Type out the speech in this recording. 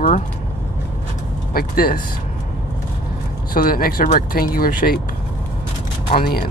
Like this, so that it makes a rectangular shape on the end.